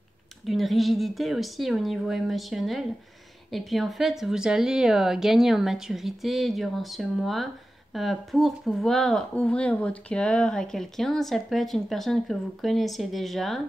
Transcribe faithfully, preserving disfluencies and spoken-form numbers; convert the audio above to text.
d'une rigidité aussi au niveau émotionnel. Et puis en fait, vous allez euh, gagner en maturité durant ce mois euh, pour pouvoir ouvrir votre cœur à quelqu'un. Ça peut être une personne que vous connaissez déjà.